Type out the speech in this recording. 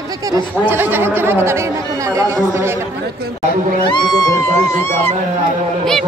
ᱪᱚᱞᱚ, ᱡᱟᱭᱦᱳᱠ, ᱡᱟᱦᱟᱸᱭ ᱜᱮ ᱫᱟᱲᱮᱭᱮᱱᱟ ᱠᱚ, ᱚᱱᱟ ᱟᱹᱰᱤ ᱟᱹᱰᱤ ᱨᱟᱹᱥᱠᱟᱹ ᱨᱮᱭᱟᱜ ᱠᱟᱛᱷᱟ᱾ ढेर सारी शुभकामनाएं हैं आने वाले वर्षों।